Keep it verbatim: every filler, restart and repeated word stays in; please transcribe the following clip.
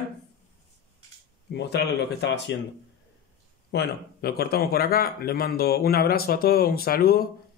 Mostrarles lo que estaba haciendo. Bueno, lo cortamos por acá. Les mando un abrazo a todos, un saludo.